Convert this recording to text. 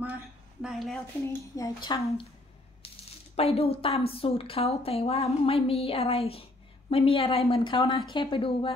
มาได้แล้วทีนี้ยายช่าง ไปดูตามสูตรเขาแต่ว่าไม่มีอะไรเหมือนเขานะแค่ไปดูว่า